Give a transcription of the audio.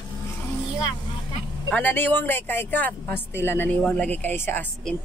Naniwang ka. Ah, naniwang dai kay ka. Pastila naniwang lagi kay siya as in.